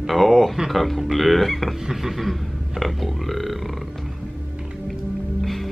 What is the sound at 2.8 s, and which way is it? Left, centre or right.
Speech, centre.